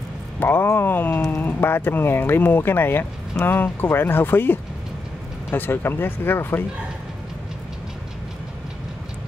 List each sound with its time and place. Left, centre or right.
0.4 s speech: left